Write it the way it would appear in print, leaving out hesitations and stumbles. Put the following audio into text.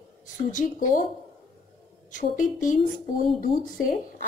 सूजी को छोटी 3 स्पून दूध से